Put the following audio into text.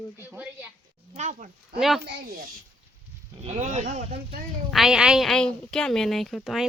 લ્યો. આઈ આઈ આઈ, ક્યાં મેં નાખ્યો તો? આઈ.